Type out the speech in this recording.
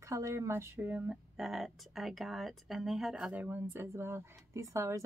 Color mushroom that I got, and they had other ones as well. These flowers